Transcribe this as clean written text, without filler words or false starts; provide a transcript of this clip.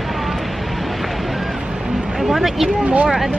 I wanna eat more. I don't